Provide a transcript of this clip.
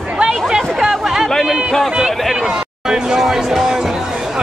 Wait, Jessica, whatever. Layman, Carter and Edward. 9, 9, 9.